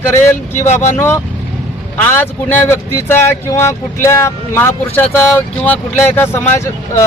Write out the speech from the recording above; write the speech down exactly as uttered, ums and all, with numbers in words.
करेल की बाबांनो, आज कुण्या व्यक्तीचा किंवा कुठल्या महापुरुषाचा किंवा कुठल्या एका समाज.